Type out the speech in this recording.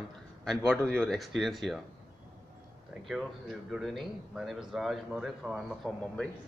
And what was your experience here? Thank you. Good evening. My name is Raj More. I'm from Mumbai.